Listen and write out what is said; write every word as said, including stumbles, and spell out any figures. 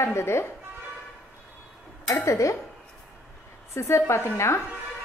இருந்தது. அடுத்தது சிசர் பார்த்திங்கன்னா.